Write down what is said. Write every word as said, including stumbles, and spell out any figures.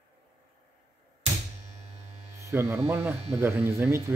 Все нормально, мы даже не заметили.